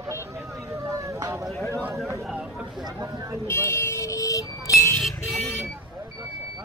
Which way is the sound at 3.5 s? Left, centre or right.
Left.